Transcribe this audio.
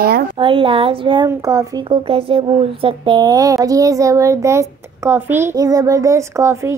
और लास्ट में हम कॉफ़ी को कैसे भूल सकते हैं। और ये ज़बरदस्त कॉफ़ी, ये ज़बरदस्त कॉफ़ी।